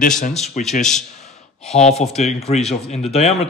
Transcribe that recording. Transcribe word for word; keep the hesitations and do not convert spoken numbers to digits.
Distance, which is half of the increase of in the diameter.